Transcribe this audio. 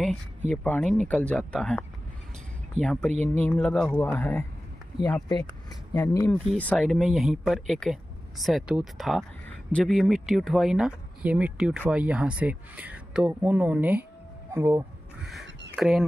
ये पानी निकल जाता है। यहाँ पर ये नीम लगा हुआ है। यहाँ पे यहाँ नीम की साइड में यहीं पर एक सहतूत था। जब ये मिट्टी उठवाई ना, ये मिट्टी उठवाई यहाँ से, तो उन्होंने वो क्रेन।